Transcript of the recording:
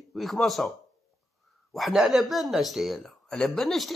ويكماساو. وحنا على بالنا شتي، على بالنا شتي.